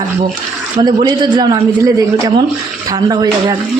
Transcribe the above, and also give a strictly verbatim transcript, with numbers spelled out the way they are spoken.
রাখবো। তোমাদের বলেই তো দিলাম, নামিয়ে দিলে দেখবে কেমন ঠান্ডা হয়ে যাবে।